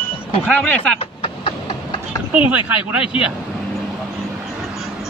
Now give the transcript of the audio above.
ถูกข้าวไม่ได้สัตว์ ปุ้งใส่ไข่กูได้เชี่ย